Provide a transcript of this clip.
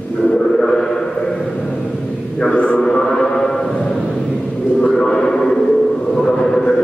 Yang bermanfaat.